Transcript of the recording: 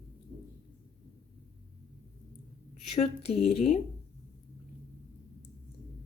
4.